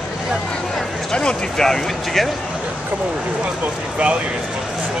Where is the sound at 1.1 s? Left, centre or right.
Centre.